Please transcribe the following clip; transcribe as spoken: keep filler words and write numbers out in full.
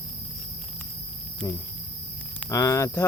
นี่ อ่าถ้า